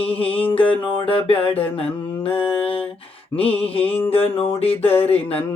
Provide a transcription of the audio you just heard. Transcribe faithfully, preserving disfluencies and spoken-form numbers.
ಹಿಂಗ ನೋಡಬ್ಯಾಡ ನನ್ನ, ನೀ ಹಿಂಗ ನೋಡಿದರೆ ನನ್ನ.